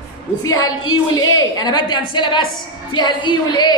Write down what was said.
وفيها ال E وال A، أنا بدي أمثلة بس، فيها ال E وال A.